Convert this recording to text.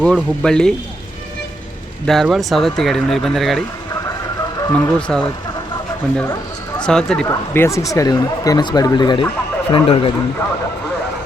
ಗೋಡ್ ಹುಬ್ಬಳ್ಳಿ ಧಾರವಾಡ ಸವದತ್ತಿ ಗಾಡಿ ನೋಡಿ. ಬಂದಿರೋ ಗಾಡಿ ಮಂಗಳೂರು ಸವದತ್ತಿ ಬಂದಿರೋ ಸವದತ್ತಿ ಡಿಪೋ BS6 ಗಾಡಿ ನೋಡಿ. KMH body build ಗಾಡಿ, ಫ್ರಂಟ್ ಡೋರ್ ಗಾಡಿ ನೋಡಿ.